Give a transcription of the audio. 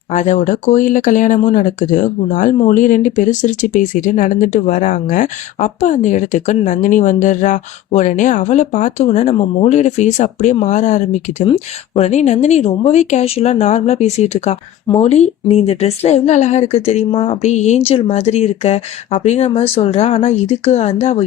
அதோட கோயில்ல கல்யாணமும் நடக்குது. குணால் மௌலி ரெண்டு பேரும் சிரிச்சு பேசிட்டு நடந்துட்டு வராங்க. அப்ப அந்த இடத்துக்கு நந்தினி வந்துடுறா. உடனே அவளை பார்த்த உடனே நம்ம மௌலியோட ஃபேஸ் அப்படியே மாற ஆரம்பிக்குது. உடனே நந்தினி ரொம்பவே கேஷுவலா நார்மலா பேசிட்டு இருக்கா. மௌலி, நீ இந்த ட்ரெஸ்ல எவ்வளவு அழகா இருக்கு தெரியுமா, அப்படியே ஏஞ்சல் மாதிரி இருக்க அப்படிங்கிற மாதிரி சொல்றா. ஆனா இதுக்கு வந்து அவ